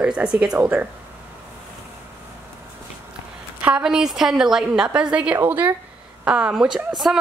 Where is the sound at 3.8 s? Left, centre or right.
Centre.